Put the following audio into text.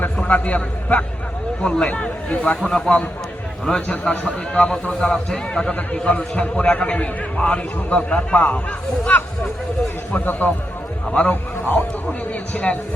টোকা দিয়ে ব্যাক করলেন, কিন্তু এখনো বল রয়েছে তার সতীর্থ আমন্ত্রণ জানাচ্ছে। দেখা যাক কি করেন শেরপুর একাডেমি। ভারী সুন্দর ব্যাক পাস, শেষ পর্যন্ত আবারও আউট করিয়ে দিয়েছিলেন।